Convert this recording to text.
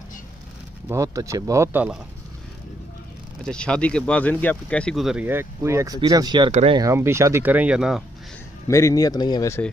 बहुत अच्छे, बहुत आला। अच्छा, शादी के बाद ज़िंदगी आपकी कैसी गुजर रही है? कोई एक्सपीरियंस शेयर करें, हम भी शादी करें या ना? मेरी नीयत नहीं है वैसे।